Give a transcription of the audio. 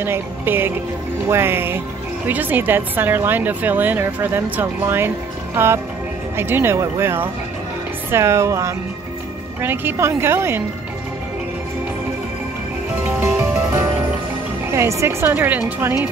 In a big way. We just need that center line to fill in or for them to line up. I do know it will. So we're going to keep on going. Okay, 620.